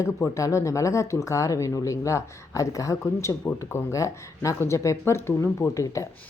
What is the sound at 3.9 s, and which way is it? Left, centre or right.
Speech, left.